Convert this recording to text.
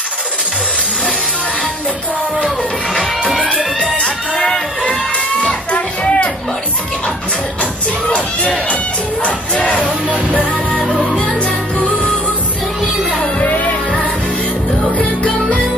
널 좋아한다고 고백해볼까 싶어. 너 때문에 온통 머릿속에 어질 어질 어질 어질 어질. 너만 바라보면 자꾸 웃음이 나와. 녹을 것만.